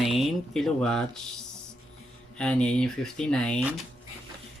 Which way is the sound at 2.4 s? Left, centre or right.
Centre.